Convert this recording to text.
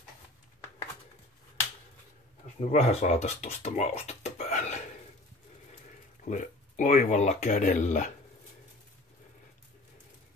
Jos nyt vähän saatais tosta maustetta päälle. Loivalla kädellä.